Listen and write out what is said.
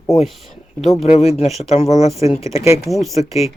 Ось, добре видно, що там волосинки, таке як вусики.